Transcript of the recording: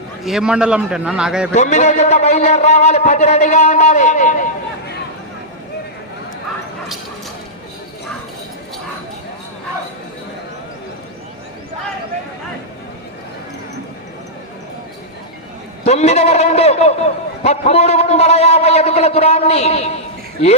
ఏ మండలం అంటే నాగయ్యపేట? 9వ జత బయలుదేరి రావాలి, 10 రెడీగా ఉండాలి. 9వ రౌండ్ 1350 అడుగుల దూరాన్ని.